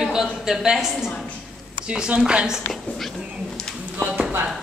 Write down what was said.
You got the best, you sometimes got the bad.